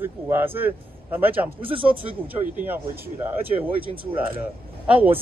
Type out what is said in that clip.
股啊，所以坦白讲，不是说持股就一定要回去了，而且我已经出来了啊，我是。